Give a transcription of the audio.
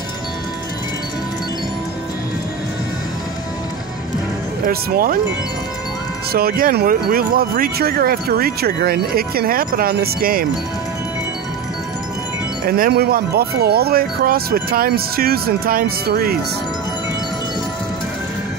There's one. So again, we love retrigger after retrigger, and it can happen on this game. And then we want Buffalo all the way across with times twos and times threes.